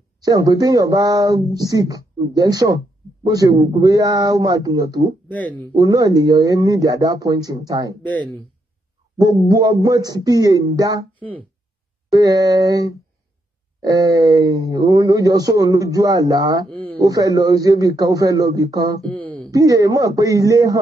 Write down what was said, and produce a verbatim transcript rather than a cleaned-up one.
Ṣé n pé téèyàn bá sick, injection, bó ṣe wù kó bóyá ó máa dùnyàn tó, Bẹ́ẹ̀ni. òun náà lèèyàn yẹn need at that point in time. Bẹ́ẹ̀ni. Gbogbo ọgbọ́n tí P A ń dá Hmm. pé ẹ ẹ òun ló yọ sóun lójú àlá, Mm. ó fẹ́ lọ síbì kan, ó fẹ́ lọ bì kan. Mm. P A mọ̀ pé ilé hàn.